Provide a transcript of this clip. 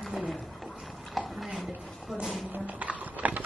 Nee, dat kon niet.